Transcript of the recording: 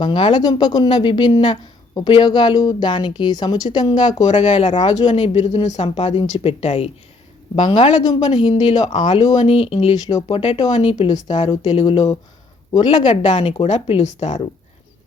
బంగాళదుంపకున్న విభిన్న ఉపయోగాలు దానికి సముచితంగా కూరగాయల రాజు అనే బిరుదును సంపాదించి పెట్టాయి. బంగాళదుంపను హిందీలో ఆలు అని, ఇంగ్లీష్లో పొటాటో అని పిలుస్తారు. తెలుగులో ఉర్లగడ్డ అని కూడా పిలుస్తారు.